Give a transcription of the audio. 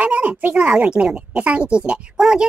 目はね、つじつまが合うように決めるんです。で、3、1、1で。この順